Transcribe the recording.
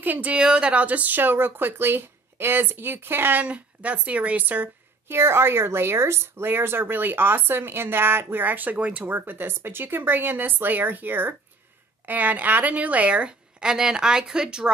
You can do that I'll just show real quickly is you can, that's the eraser. Here are your layers. Layers are really awesome in that we're actually going to work with this, but you can bring in this layer here and add a new layer, and then I could draw.